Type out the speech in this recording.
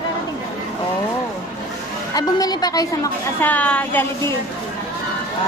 Oh. Ay, bumili pa kayo sa Jollibee.